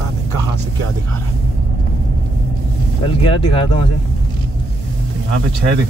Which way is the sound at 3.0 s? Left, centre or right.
Centre.